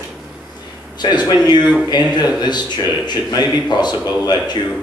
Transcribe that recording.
It says, when you enter this church, it may be possible that you